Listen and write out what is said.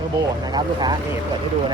ทอร์โบนะครับลูกค้านี่เปิดให้ดู